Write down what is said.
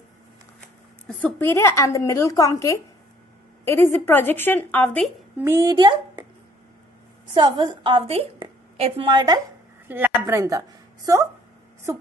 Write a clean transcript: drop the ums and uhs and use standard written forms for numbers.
Superior and the middle conchae, it is the projection of the medial surface of the ethmoidal labyrinth. So,